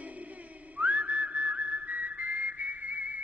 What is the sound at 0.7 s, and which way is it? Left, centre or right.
Whistle, right.